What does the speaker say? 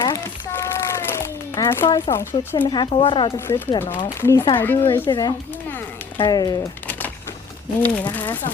สร้อย สร้อยสองชุดใช่ไหมคะ เพราะว่าเราจะซื้อเผื่อน้องดีไซน์ด้วยใช่ไหม ของพี่หมาย เออ นี่นะคะ